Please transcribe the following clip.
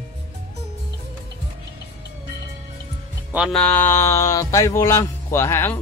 Còn tay vô lăng của hãng.